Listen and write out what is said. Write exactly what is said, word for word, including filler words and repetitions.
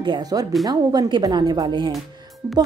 Gas और बिना oven के बनाने वाले हैं।